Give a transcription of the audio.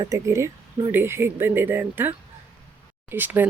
ತೆಗೀರಿ ನೋಡಿ ಹೇಗೆ ಬಂದಿದೆ ಅಂತ. ಇಷ್ಟು ಬಂದು.